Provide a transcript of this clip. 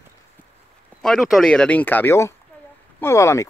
Majd utoléred inkább, jó? Majd valamikor.